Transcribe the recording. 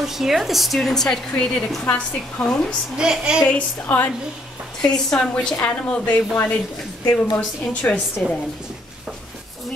Here, the students had created acrostic poems based on which animal they were most interested in.